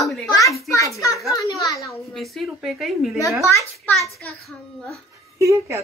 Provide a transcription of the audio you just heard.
मिलेगा, 5-5 का खाने वाला हूँ। 20 रुपए का ही मिलेगा। मैं 5-5 का खाऊंगा। ये क्या?